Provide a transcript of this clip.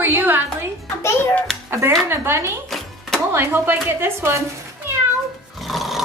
For you, Adley. A bear. A bear and a bunny? Oh, I hope I get this one. Meow.